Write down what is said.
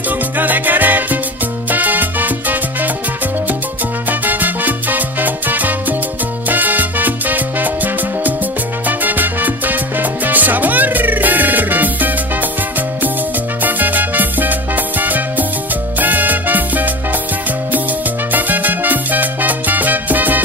Nunca de querer. ¡Sabor!